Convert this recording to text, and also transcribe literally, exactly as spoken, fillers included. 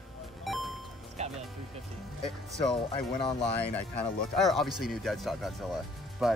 Really expensive. It's gotta be like three fifty. It, so I went online, I kind of looked. I obviously knew Deadstock Godzilla, but